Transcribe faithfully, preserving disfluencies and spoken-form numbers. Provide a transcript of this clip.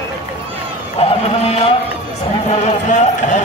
محمدية سميتها وفاء.